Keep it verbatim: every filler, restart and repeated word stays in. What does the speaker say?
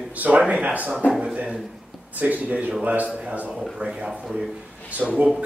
So I may have something within sixty days or less that has the whole breakout for you. So we'll